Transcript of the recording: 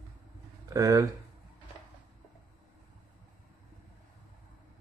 L.